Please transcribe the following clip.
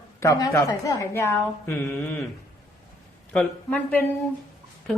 ครับ งั้นก็ใส่เสื้อแขนยาว อืม ก็ มันเป็นถึง